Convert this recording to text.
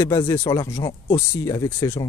C'est basé sur l'argent aussi avec ces gens.